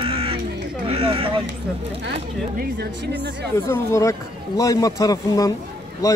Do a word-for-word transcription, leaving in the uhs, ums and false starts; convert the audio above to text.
Şöyle biraz daha yükselttim ki Ne güzel. Şimdi nasıl? Özel olarak Layma tarafından.